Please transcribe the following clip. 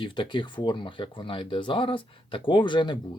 В таких формах, як вона йде зараз, такого вже не буде.